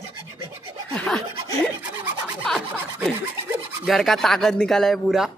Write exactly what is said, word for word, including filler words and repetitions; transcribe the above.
घर का ताकत निकाला है पूरा।